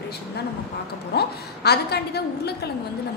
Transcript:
தான் நம்ம பார்க்க போகிறோம். அதுக்காண்டி தான் உருளைக்கிழங்கு வந்து நம்ம